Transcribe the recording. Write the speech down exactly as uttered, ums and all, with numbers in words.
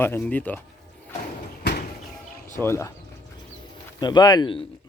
Ayan dito. Sola. Nabal.